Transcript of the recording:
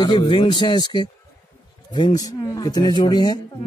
देखिए विंग्स हैं इसके, विंग्स कितने जोड़ी हैं?